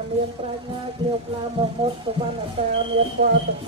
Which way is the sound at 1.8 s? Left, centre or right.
Centre.